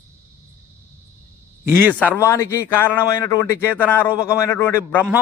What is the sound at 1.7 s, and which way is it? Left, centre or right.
Speech, centre.